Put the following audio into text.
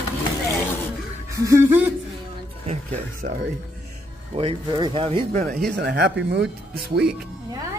Okay, sorry. Boy, very happy. He's in a happy mood this week. Yeah.